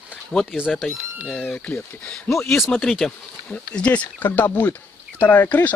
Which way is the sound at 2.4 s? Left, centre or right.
Centre.